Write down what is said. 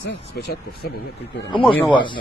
Це спочатку все було культурно. А можна вас? Ми гарно.